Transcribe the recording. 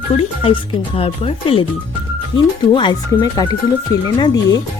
করি? আইসক্রিম খাওয়ার পর ফেলে দিই। কিন্তু আইসক্রিমের কাঠিগুলো ফেলে না দিয়ে।